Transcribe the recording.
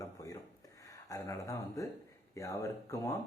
போயிடும். அதனால தான் வந்து யாவருக்குமாம்.